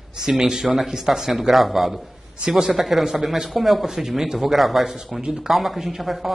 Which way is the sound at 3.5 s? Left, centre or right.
Centre.